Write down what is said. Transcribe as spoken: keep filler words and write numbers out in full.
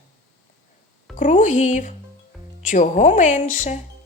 Кругів. Чого менше?